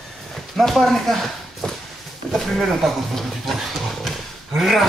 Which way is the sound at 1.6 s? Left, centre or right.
Left.